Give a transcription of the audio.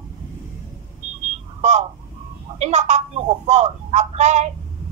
Bon, il n'a pas pu répondre. Après,